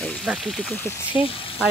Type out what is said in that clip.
বাকিটুকু হচ্ছে। আর।